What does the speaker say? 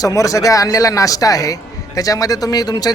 समोर सगळं आणलेला नाश्ता आहे, त्याच्यामध्ये तुम्ही तुमचे.